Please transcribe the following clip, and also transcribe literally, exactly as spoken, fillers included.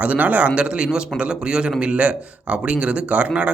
அதனால அந்த இடத்துல இன்வெஸ்ட் பண்ணுறதுல பிரயோஜனம் இல்லை அப்படிங்கிறது கர்நாடகா.